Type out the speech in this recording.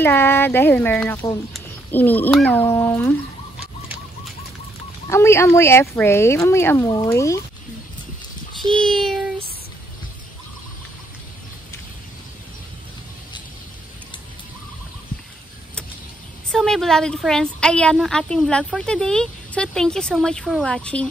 Dahil meron akong iniinom. Amoy-amoy, Ephraim. Amoy-amoy. Cheers! So, my beloved friends, ayan ang ating vlog for today. So, thank you so much for watching.